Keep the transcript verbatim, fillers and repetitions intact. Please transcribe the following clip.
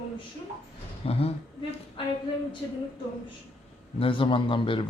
Olmuşum Hı hı. ve ayaklarım içe dönük doğmuşum. Ne zamandan beri?